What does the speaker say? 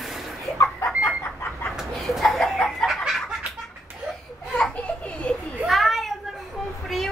Ai, eu tô com frio.